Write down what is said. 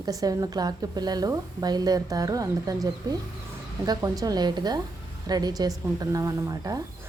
ఇంకా 7 o'clockకి పిల్లలు బయలుదేరుతారు, అందుకని చెప్పి ఇంకా కొంచెం లేట్గా రెడీ చేసుకుంటున్నాం అన్నమాట.